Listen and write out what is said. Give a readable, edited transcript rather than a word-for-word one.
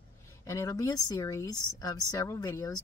And it'll be a series of several videos.